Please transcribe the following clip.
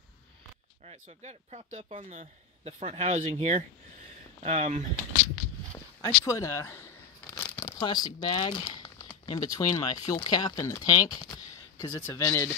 Alright, so I've got it propped up on the front housing here. I put a plastic bag in between my fuel cap and the tank because it's a vented.